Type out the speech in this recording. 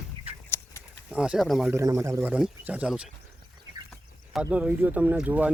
આ છે આપણા માલઢોર, એના માટે આપણે વાઢવાની ચાલુ છે. આજનો વીડિયો તમને જોવાની.